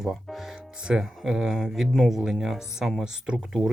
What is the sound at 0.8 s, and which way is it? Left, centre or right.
Speech, centre.